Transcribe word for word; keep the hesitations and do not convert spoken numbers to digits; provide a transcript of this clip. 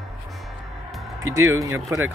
If you do, you know, put a